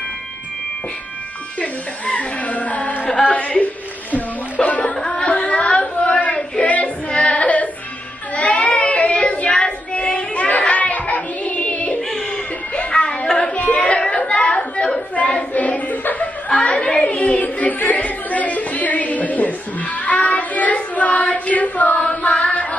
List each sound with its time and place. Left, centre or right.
1.6 s speech: left
4.9 s a sound: left
6.6 s female singing: left
8.4 s child singing: left
10.7 s hands: left
12.7 s music: left
13.8 s chatter: left
15.1 s a sound: left
16.4 s a sound: left